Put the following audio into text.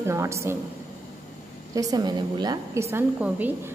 Not seen. जैसे मैंने बोला कि सन को भी।